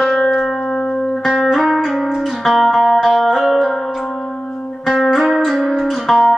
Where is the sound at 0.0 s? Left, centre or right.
Centre.